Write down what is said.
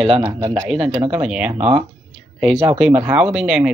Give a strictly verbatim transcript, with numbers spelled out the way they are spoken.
Lên nè, lên đẩy lên cho nó rất là nhẹ đó. Thì sau khi mà tháo cái miếng đen này.